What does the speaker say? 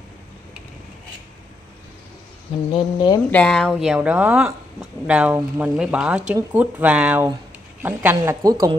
Mình nêm nếm đao vào đó, bắt đầu mình mới bỏ trứng cút vào. Bánh canh là cuối cùng.